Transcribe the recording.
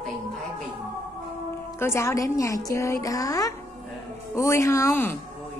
Tỉnh Thái Bình. Cô giáo đến nhà chơi đó. Vui không? Vui.